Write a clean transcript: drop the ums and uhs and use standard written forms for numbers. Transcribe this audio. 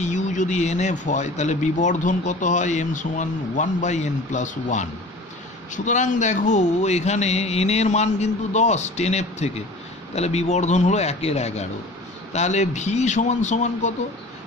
You যদি N F হয়, তাহলে বিবর্ধন কত হয়? এম সমান 1 by n plus 1। সুতরাং দেখো, এখানে এন এর মান কিন্তু 10, 10 এফ থেকে, তাহলে বিবর্ধন হলো 1-এর 11। তাহলে ভি সমান সমান কত?